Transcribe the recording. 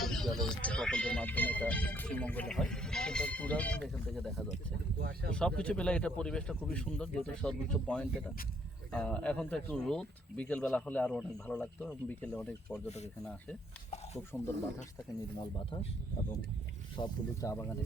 বিদ্যালয়ের প্রকল্পের মাধ্যমে এটা শ্রীমঙ্গলে হয়, সেটা চূড়া এখান থেকে দেখা যাচ্ছে। তো সব কিছু মিলে এটা পরিবেশটা খুবই সুন্দর, যেহেতু সর্বোচ্চ পয়েন্ট এটা। এখন তো একটু রোদ, বিকেলবেলা হলে আরও অনেক ভালো লাগতো এবং বিকেলে অনেক পর্যটক এখানে আসে। খুব সুন্দর বাতাস থাকে, নির্মল বাতাস, এবং সবগুলো চা বাগান।